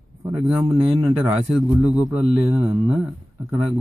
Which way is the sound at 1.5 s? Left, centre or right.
Centre.